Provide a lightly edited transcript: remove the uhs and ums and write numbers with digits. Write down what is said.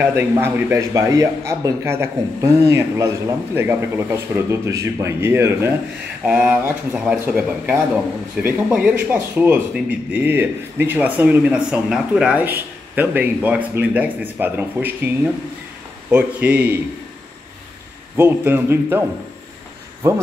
Em mármore bege Bahia, a bancada acompanha para o lado de lá, muito legal para colocar os produtos de banheiro, né? Ah, ótimos armários sobre a bancada, você vê que é um banheiro espaçoso, tem bidê, ventilação e iluminação naturais, também em box blindex, nesse padrão fosquinho. Ok. Voltando então, vamos